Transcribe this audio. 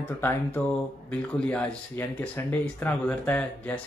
तो टाइम तो बिल्कुल ही आज यानी कि संडे इस तरह गुजरता है जैसे।